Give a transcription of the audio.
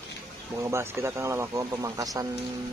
Mau ngebahas, kita akan melakukan pemangkasan.